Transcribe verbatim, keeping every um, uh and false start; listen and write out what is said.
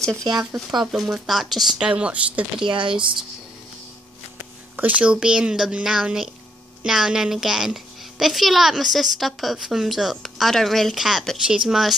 So if you have a problem with that, just don't watch the videos, because you'll be in them now and, now and then again. But if you like my sister, put a thumbs up. I don't really care, but she's my